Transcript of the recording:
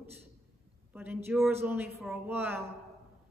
But endures only for a while.